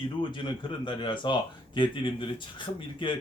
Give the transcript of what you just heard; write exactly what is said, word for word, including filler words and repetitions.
이루어지는 그런 날이라서 개띠님들이 참 이렇게.